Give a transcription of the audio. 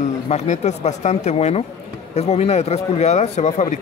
Magneto es bastante bueno. Es bobina de 3 pulgadas, se va a fabricar.